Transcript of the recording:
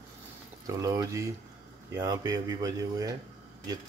तो लो जी, यहाँ पे अभी बजे हुए हैं ये।